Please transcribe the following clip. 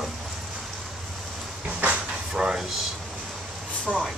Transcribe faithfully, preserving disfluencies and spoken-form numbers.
Fries. Fries.